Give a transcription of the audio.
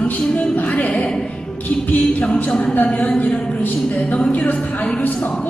당신의 말에 깊이 경청한다면 이런 그런 시인데 너무 길어서 다 읽을 수는 없고.